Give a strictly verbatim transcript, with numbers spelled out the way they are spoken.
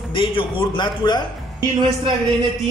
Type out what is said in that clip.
De yogur natural y nuestra grenetina.